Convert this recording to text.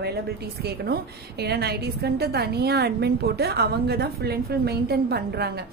Availabilities கேட்கணும். ஏன்னா நைட்டிஸ்க்குன்ட்டு தனியாக அட்மின் போட்டு அவங்க தான் full and full maintain பண்ணுறாங்க.